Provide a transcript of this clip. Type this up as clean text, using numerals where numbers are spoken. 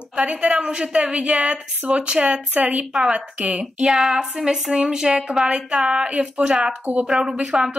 Tady teda můžete vidět swatche celé paletky. Já si myslím, že kvalita je v pořádku, opravdu bych vám to